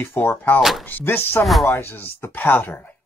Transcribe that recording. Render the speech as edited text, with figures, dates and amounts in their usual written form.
Four powers. This summarizes the pattern.